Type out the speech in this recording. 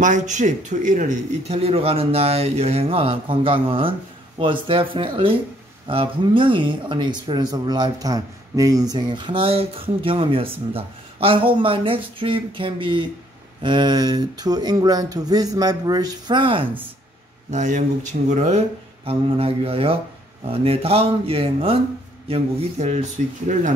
My trip to Italy, 이탈리로 가는 나의 여행은, 관광은 was definitely 분명히 an experience of a lifetime, 내 인생의 하나의 큰 경험이었습니다. I hope my next trip can be to England to visit my British friends. 나의 영국 친구를 방문하기 위하여 내 다음 여행은 영국이 될 수 있기를 나는.